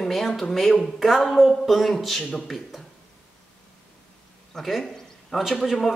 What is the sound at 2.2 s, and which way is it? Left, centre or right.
Speech, left.